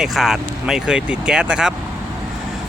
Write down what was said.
ขาดไม่เคยติดแก๊สนะครับ